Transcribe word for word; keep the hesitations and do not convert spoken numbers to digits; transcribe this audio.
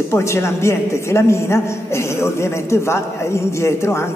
Poi c'è l'ambiente che la mina, eh, ovviamente va indietro anche.